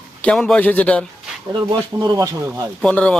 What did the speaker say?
কেমন বয়স হয়েছে এটার? এটার বয়স 15 মাস হবে ভাই। 15।